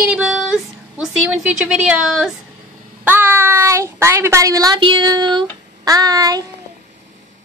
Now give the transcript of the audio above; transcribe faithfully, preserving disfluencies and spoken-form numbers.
Beanie Boos. We'll see you in future videos. Bye. Bye, everybody. We love you. Bye.